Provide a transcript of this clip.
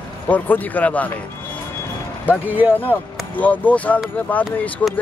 और खुद ही खराब आ रहे हैं। बाकी ये है ना, 2 साल के बाद में इसको।